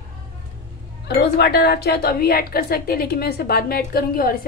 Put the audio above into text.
rose water आप चाहे तो अभी ऐड कर सकते हैं, लेकिन मैं इसे बाद में ऐड करूँगी और इसे